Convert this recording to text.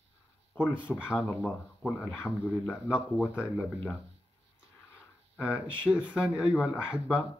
قل سبحان الله، قل الحمد لله، لا قوة إلا بالله. الشيء الثاني أيها الأحبة.